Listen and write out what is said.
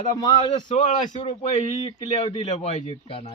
आता माझं 1600 रुपये ही इकल्यावर दिलं पाहिजेत का नाही?